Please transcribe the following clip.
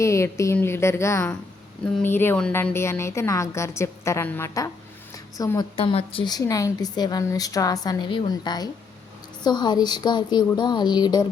Team లీడర్గా మీరే ఉండండి అని అయితే నాగ్ గారు చెప్తారనమాట. సో మొత్తం వచ్చేసి 97 స్ట్రాస్ అనేవి ఉంటాయి. సో హరీష్ గారికి కూడా లీడర్.